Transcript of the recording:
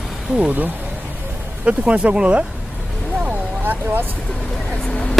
Tudo. Eu te conheço de algum lugar? Não, eu acho que tu me conhece, né?